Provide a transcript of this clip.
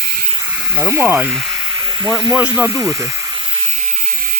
Нормально. Можна дути.